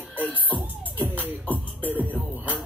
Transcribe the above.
Ace. Okay, baby, don't hurt.